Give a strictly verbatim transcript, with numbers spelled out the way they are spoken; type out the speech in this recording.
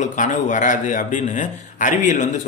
கனவு வராது அப்படின்னு அறிவியல் வந்து.